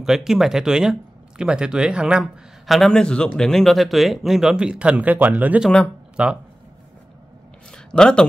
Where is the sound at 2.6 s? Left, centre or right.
Centre.